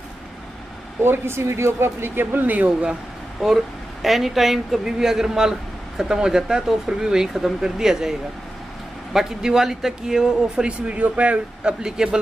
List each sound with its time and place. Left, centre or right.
1.0 s speech: right
3.4 s a woman's voice: centre
10.9 s speech: right
11.8 s a woman's voice: centre